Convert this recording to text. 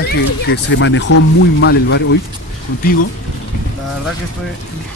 Que se manejó muy mal el VAR hoy contigo. La verdad que estoy.